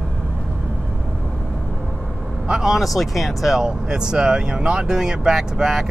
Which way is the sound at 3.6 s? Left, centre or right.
Centre.